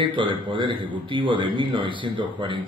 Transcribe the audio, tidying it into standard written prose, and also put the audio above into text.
Decreto del Poder Ejecutivo de 1940.